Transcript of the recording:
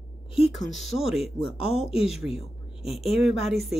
He consulted with all Israel, and everybody said,